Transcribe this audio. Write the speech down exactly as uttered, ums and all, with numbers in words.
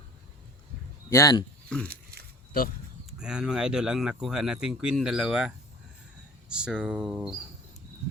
Yan. Ito. Ayan mga idol, ang nakuha natin queen dalawa. So.